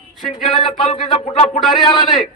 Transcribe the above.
शिंदखेड्याच्या तालुक्याचा कुठला पुढारी आला नाही.